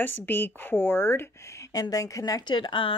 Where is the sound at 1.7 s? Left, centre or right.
Left.